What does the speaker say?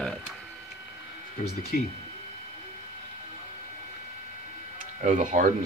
It was the key. Oh, the hardened.